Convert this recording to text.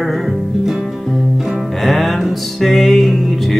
And say to